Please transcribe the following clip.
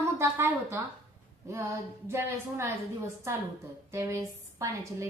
मुद्दा काय होता, ज्यावेळेस उन्हाळ्याचा दिवस चालू होतं त्यावेळेस पाण्याची लई.